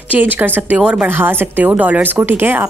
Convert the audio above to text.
Change कर सकते हो और बढ़ा सकते हो डॉलर्स को, ठीक है। आप।